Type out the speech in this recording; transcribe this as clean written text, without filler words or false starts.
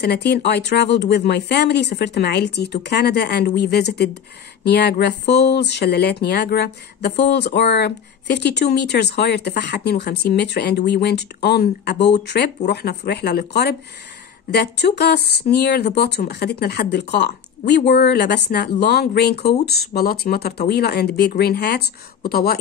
سنتين I traveled with my family، سافرت مع عيلتي، to Canada and we visited Niagara Falls، شلالات نياجرا. The falls are 52 meters high، ارتفاعها 52 متر، and we went on a boat trip، ورحنا في رحلة للقارب، that took us near the bottom، أخدتنا لحد القاع. We wore، لبسنا، long raincoats، بلاطي مطر طويلة، and big rain hats، وطواقي.